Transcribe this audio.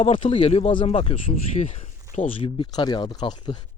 Abartılı geliyor. Bazen bakıyorsunuz ki toz gibi bir kar yağdı kalktı.